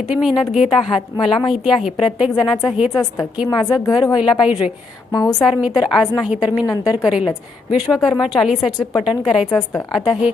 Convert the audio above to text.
किती मेहनत घेत आहात मला माहिती आहे. प्रत्येक जणाचं हेच असतं की माझं घर व्हायला पाहिजे, माहुसार मी तर आज नाही तर मी नंतर करेलच. विश्वकर्मा चालिसाचं पठण करायचं असतं. आता हे.